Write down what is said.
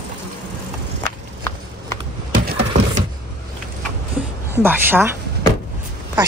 Basia.